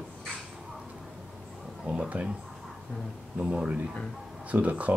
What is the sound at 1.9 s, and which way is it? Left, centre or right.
Speech, right.